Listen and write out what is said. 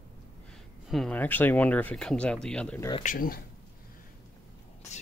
I actually wonder if it comes out the other direction. Let's